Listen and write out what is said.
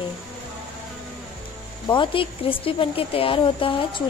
बहुत ही क्रिस्पी बनके तैयार होता है।